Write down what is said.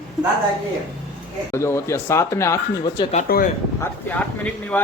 દાદા કે. જો અત્યારે 7 ને 8ની વચ્ચે કાંટો હે, 7 થી 8 મિનિટની વાર.